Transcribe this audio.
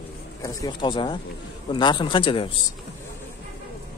Краска yo'q, toza, ha? Bu narxini qancha deyapsiz?